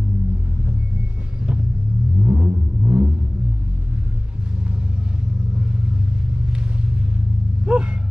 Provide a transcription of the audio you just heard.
(no speech)